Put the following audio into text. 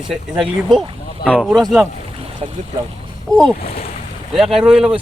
1,000? Ilang oras lang. Saglit lang. Oo. Kaya kay Roy lang.